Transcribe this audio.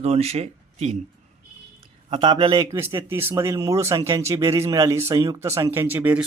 203. आता आपल्याला 21 ते 30मधील मूळ संख्यांची बेरीज मिळाली, संयुक्त संख्यांची बेरीज.